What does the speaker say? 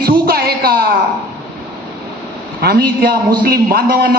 चूक आहे का? आम्ही त्या मुस्लिम बांधवांना.